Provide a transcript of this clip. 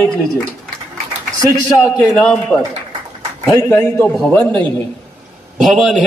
देख लीजिए, शिक्षा के नाम पर भाई कहीं तो भवन नहीं है, भवन है।